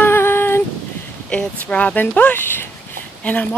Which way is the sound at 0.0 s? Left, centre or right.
Left.